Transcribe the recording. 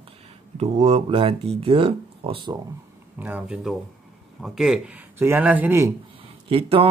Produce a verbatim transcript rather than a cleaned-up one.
dua perpuluhan tiga kosong. Nah, macam tu. Okey. So yang last sekali, kita